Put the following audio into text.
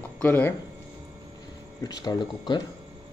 Cooker है, it's called cooker.